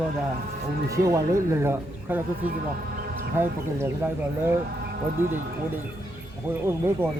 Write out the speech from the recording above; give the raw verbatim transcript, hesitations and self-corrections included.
ဒါဟိုရှေဝါလေလခရကစီလောခိုင်ပကလေကလိုက်တော့လေဝဒီဒီဝဒီဟိုအိုမေကော။